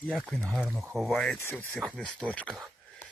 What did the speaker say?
Як він гарно ховається в цих листочках.